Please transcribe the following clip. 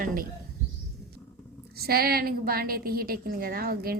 సరే అండి, బాండి అయితే హీట్ ఎక్కింది కదా, ఒక గంట.